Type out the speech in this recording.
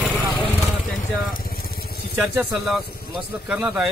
आपण त्यांच्याशी चर्चा सल्ला मसलत करणार आहे.